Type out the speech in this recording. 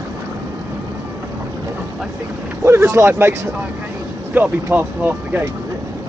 I think What if it's like makes... It's got to be past half the gauge, isn't it?